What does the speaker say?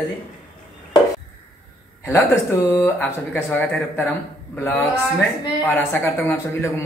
Hello दोस्तों, आप सभी का स्वागत है रफ्ताराम ब्लॉग्स में और आशा करता हूँ आप सभी लोग।